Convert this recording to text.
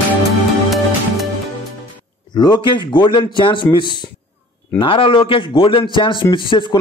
Lokesh golden chance miss. Nara Lokesh golden chance miss చేసుకున్నారు.